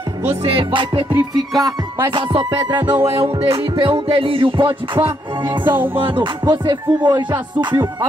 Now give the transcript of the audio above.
Você vai petrificar, mas a sua pedra não é um delito, é um delírio, pode pá? Então, mano, você fumou e já subiu.